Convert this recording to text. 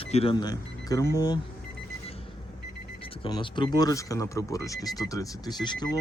Шкіряне кермо. Ось така у нас приборочка, на приборочці 130 тисяч.